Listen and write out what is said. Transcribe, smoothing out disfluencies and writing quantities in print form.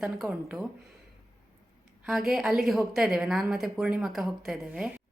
ತನಕ ಉಂಟು. ಹಾಗೆ ಅಲ್ಲಿಗೆ ಹೋಗ್ತಾ ಇದ್ದೇವೆ, ನಾನು ಮತ್ತು ಪೂರ್ಣಿಮಕ್ಕ ಹೋಗ್ತಾ ಇದ್ದೇವೆ.